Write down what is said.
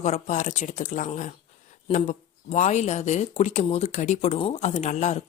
குறப்பாக அரைச்சி எடுத்துக்கலாங்க. நம்ம வாயில் அது குடிக்கும் போது கடிப்படும், அது நல்லாயிருக்கும்.